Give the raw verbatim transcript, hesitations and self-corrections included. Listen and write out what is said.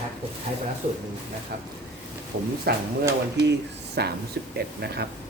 ผมใช้ไปแล้วส่วนหนึ่งนะครับ ผมสั่งเมื่อวันที่ สามสิบเอ็ด นะครับ